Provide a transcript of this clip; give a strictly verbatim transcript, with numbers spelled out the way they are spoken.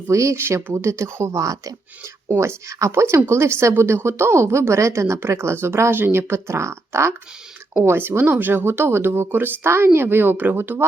Ви їх ще будете ховати. Ось. А потім, коли все буде готово, ви берете, наприклад, зображення Петра. Так? Ось, воно вже готове до використання, ви його приготували.